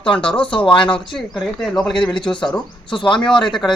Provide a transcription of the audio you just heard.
అంటారు. సో ఆయన వచ్చి ఇక్కడైతే లోపలికి అయితే వెళ్ళి చూస్తారు. సో స్వామివారు అయితే ఇక్కడ.